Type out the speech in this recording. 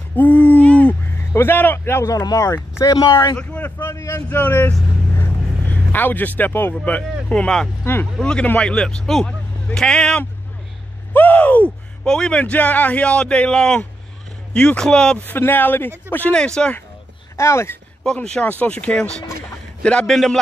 Ooh. Was that on? That was on Amari. Say Amari. Look at where the front of the end zone is. I would just step over, but who am I? Look at them white lips. Ooh, Cam. Woo! Well, we've been out here all day long. Youth Club finale. What's your name, sir? Alex. Welcome to Sean's Social Cams. Did I bend them?